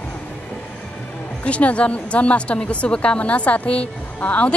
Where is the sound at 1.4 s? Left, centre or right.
Left.